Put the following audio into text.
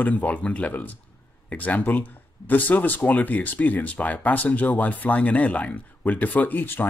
Involvement levels. Example, the service quality experienced by a passenger while flying an airline will differ each time.